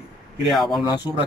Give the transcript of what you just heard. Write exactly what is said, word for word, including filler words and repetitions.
Creava una sovra.